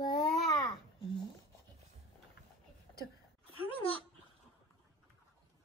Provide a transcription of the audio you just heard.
うん。寒いね。